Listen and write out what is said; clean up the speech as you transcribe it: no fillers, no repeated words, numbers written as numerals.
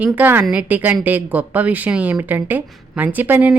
ఇంకా అన్నిటికంటే గొప్ప విషయం ఏమిటంటే మంచి పనిని.